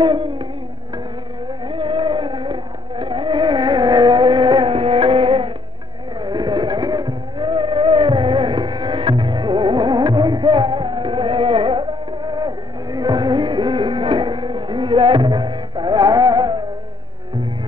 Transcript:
(no speech)